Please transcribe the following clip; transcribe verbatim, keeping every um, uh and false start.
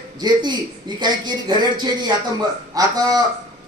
जेती ही काही केरी घरेर छे नाही. आता आता.